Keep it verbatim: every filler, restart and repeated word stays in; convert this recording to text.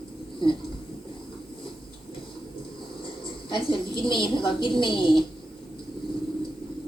ถ้าเพิ่นสิกินหมี่เพิ่นก็กินหมี่